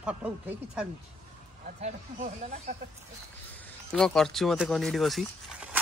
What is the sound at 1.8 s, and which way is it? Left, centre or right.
Speech, right.